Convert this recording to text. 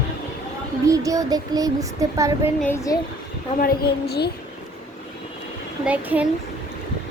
Video দেখলেই বুঝতে পারবেন। এই যে আমার গেঞ্জি দেখেন।